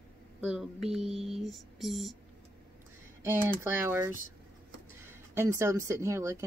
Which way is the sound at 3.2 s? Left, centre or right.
Centre.